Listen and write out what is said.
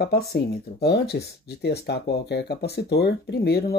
Capacímetro. Antes de testar qualquer capacitor, primeiro nós